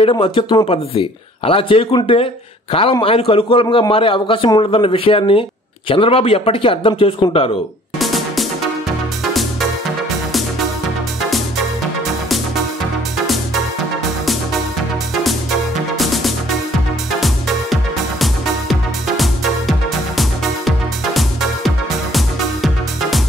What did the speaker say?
చేయడం అత్యుత్తమ పద్ధతి. అలా చేయకుంటే కాలం ఆయనకు అనుకూలంగా మారే అవకాశం ఉండదన్న విషయాన్ని చంద్రబాబు ఎప్పటికీ అర్థం చేసుకుంటారు.